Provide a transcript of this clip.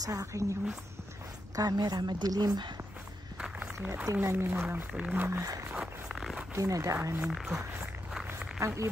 Sa akin yung camera, madilim. Kaya tingnan nyo na lang po yung mga dinadaanan ko. Ang